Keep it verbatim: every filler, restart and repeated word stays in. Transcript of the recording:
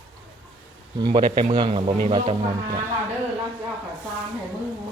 มันบ่ได้ไปเมืองหรอบ่มีบัตรเติมเงินพี่น้อง เราเด้อเราจะเอาข่าวสารให้มึง.